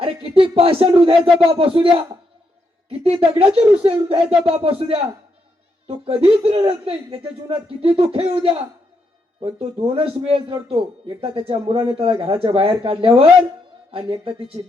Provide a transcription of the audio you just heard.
अरे किती पाषाण हृदयाचा बाप असू द्या, किती दगडाच्या हृदयाचा बाप असू द्या, तो कधीच रडत नाही. त्याच्या जीवनात किती दुःख येऊ द्या, पण तो दोनच वेळेस रडतो. एकदा त्याच्या मुलाने त्याला घराच्या बाहेर काढल्यावर आणि एकदा तिची.